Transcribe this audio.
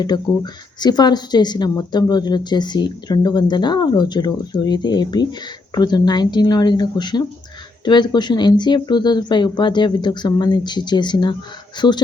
సిఫారసు చేసిన మొత్తం రోజులు వచ్చేసి 200 రోజులు. సో ఇది ఏపీ 2019లో అడిగిన question. 12th question, NCF 2005 ఉపాధ్యాయ విద్యకు సంబంధించి చేసిన సూచన.